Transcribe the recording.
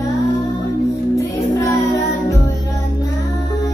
Ты в край родной, родная.